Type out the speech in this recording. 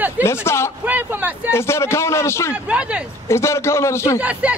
Let's stop. Praying for myself. Is that a corner of the street? My brothers. Is that a corner of the street?